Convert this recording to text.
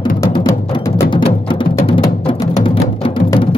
(no speech)